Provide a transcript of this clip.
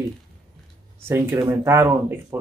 Se incrementaron.